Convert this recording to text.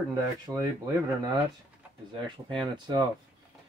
Actually, believe it or not, is the actual pan itself.